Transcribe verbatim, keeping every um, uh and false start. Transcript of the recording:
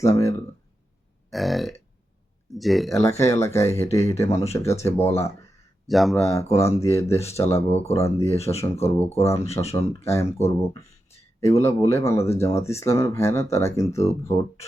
ইসলামের যে এলাকায় এলাকায় হেঁটে হেঁটে মানুষের কাছে বলা যে আমরা কোরআন দিয়ে দেশ চালাবো, কোরআন দিয়ে শাসন করব, কোরআন শাসন কায়েম করব, এগুলা বলে বাংলাদেশ জামাত ইসলামের ভাইয়েরা তারা কিন্তু ভোট।